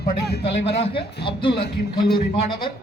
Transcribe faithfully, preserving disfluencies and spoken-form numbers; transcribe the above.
படைக்கு தலைவராக அப்துல் ஹக்கீம் கல்லூரி மாணவர்.